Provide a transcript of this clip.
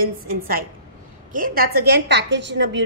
Inside. Okay, that's again packaged in a beautiful.